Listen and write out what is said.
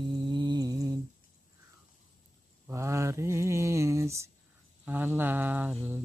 Waris alal.